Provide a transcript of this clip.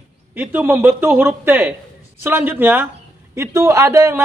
Itu membentuk huruf T. Selanjutnya, itu ada yang